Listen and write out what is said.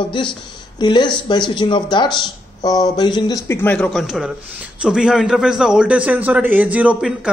Of this relays by switching off that by using this PIC microcontroller. So we have interfaced the voltage sensor at A0 pin.